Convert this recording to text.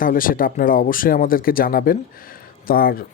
তাহলে সেটা আপনারা অবশ্যই আমাদেরকে জানাবেন। তার।